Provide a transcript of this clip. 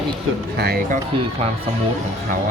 อีกจุดขายก็คือความ smooth ของเขา